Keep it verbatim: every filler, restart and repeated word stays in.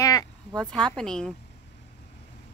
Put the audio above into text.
What's happening?